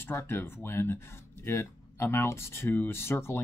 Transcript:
Destructive when it amounts to circling.